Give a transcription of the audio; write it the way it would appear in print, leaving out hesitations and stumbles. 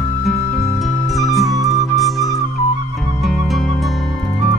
(no speech)